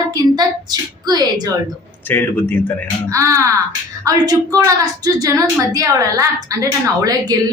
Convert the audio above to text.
ಕ್ಕಿಂತ ಚಿಕ್ಕ age ಅವಳ್ದು. Child ಬುದ್ಧಿ ಅಂತಾನೆ. ಅವಳು ಚಿಕ್ಕೋಳಾಗ ಅಷ್ಟು ಜನದ ಮಧ್ಯೆ ಅವಳಲ್ಲ, ಅಂದ್ರೆ ನಾನು ಅವಳೇ.